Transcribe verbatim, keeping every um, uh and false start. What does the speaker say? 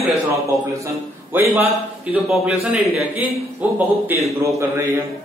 Pressure of population, वही बात कि जो पॉपुलेशन है इंडिया की वो बहुत तेज ग्रो कर रही है।